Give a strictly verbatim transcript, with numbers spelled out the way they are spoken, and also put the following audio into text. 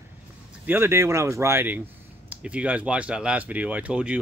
The other day when I was riding, if you guys watched that last video, I told you